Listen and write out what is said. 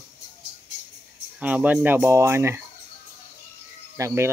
Bên đầu bò nè, đặc biệt.